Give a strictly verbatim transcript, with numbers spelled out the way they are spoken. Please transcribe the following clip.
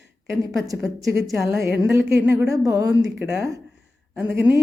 కానీ పచ్చ పచ్చగా చాలా ఎండలకైనా కూడా బాగుంది ఇక్కడ. అందుకని.